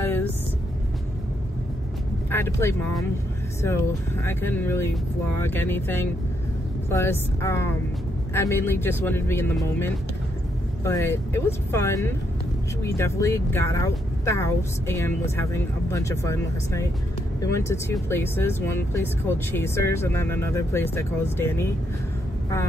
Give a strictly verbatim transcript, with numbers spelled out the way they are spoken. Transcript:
I had to play mom, so I couldn't really vlog anything. Plus, um, I mainly just wanted to be in the moment, but it was fun. We definitely got out the house and was having a bunch of fun last night. We went to two places, one place called Chasers and then another place that calls Danny. Um,